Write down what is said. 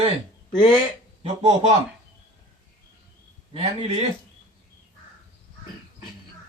ย เป๊ะ ยกโป้พร้อม แม่นอีหลี